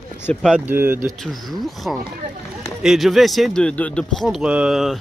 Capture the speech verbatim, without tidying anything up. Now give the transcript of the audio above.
C'est pas de, de toujours. Et je vais essayer de, de, de prendre. Euh,